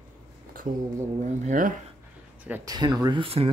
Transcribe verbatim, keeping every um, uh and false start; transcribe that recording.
Cool little room here. It's like a tin roof in